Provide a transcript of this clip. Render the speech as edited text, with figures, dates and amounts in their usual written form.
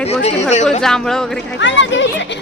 गोष्टी भरपूर, जांभळं वगैरे काय काय.